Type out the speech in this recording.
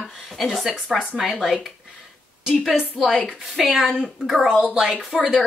And just expressed my like deepest like fan girl like for their